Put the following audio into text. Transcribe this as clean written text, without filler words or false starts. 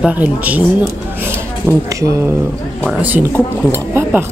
Barrel jean. Donc voilà, c'est une coupe qu'on voit pas partout.